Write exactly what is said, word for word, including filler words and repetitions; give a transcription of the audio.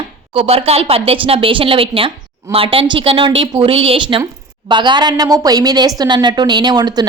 కొబ్బరికాయలు పద్దెచ్చిన బేషన్లో పెట్టినా. Mutton chicken వండి పూరీలు చేసినాం. బగారన్నము పొయ్యి మీద వేస్తున్నట్టు నేనే వండుతున్నా.